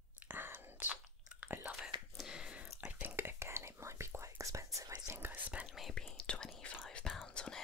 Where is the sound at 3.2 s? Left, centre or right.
Right.